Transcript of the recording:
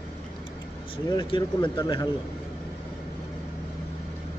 Señores, quiero comentarles algo.